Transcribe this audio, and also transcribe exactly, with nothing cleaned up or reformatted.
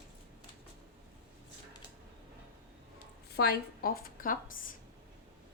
Five of Cups.